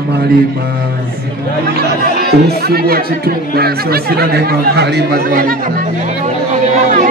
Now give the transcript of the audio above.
Malima Osubwa Kitumba nsasira ne Mama Halima.